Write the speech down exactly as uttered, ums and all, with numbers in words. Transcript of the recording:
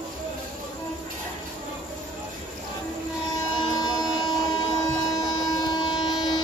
(no speech)